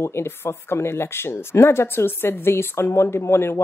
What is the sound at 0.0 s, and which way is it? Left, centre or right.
Speech, left.